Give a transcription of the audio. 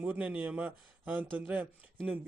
ಮೂರನೇ ನಿಯಮ ಅಂತಂದರೆ ಇನ್ನು.